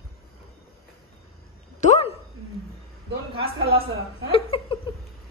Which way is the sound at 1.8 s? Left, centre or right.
Centre.